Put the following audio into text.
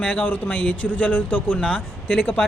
మేఘావృతమయ్యి చిరుజల్లులతో కూడిన తేలికపాటి.